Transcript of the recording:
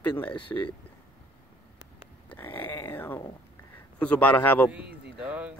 In that shit. Damn. Was about to have a Crazy, dog.